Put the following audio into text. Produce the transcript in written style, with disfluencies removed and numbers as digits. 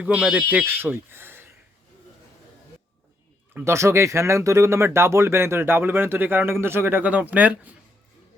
দীর্ঘমেয়াদী টেকসই। দর্শক, এই ফ্যানটা কিন্তু তৈরি কিন্তু আমরা ডাবল ব্যারিং তৈরি, ডাবল ব্যারিং তৈরির কারণে কিন্তু দর্শক এটা কিন্তু আপনার।